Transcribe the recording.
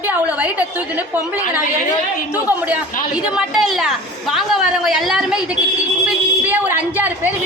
அவ்வளோ வெயிட்டை தூக்கின்னு பொம்பளைங்க நாங்கள் எப்படி தூக்க முடியும்? இது மட்டும் இல்லை, வாங்க வரவங்க எல்லாருமே இதுக்கு இப்பயே ஒரு 5-6 பேர்.